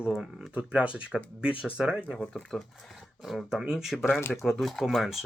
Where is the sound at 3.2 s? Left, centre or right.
Centre.